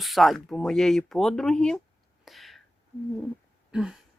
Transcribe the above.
Усадьбу моєї подруги.